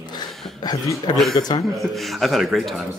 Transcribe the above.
Have you had a good time? I've had a great time.